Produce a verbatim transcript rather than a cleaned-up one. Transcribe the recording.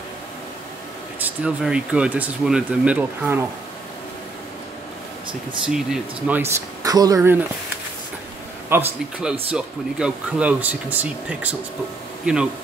It's still very good. This is one of the middle panel. So you can see the, there's nice colour in it. Obviously close up, when you go close you can see pixels, but you know,